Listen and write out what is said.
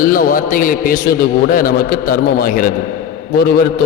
நல்ல வார்த்தைகளை பேசுவது கூட நமக்கு தர்மமாகிறது. ஒருவர்